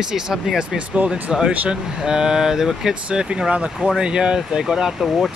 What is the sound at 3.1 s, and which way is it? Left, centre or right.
Speech, right.